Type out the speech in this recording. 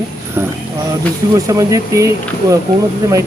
दुसरी गोष्ट म्हणजे ते कोण होते ते माहीत.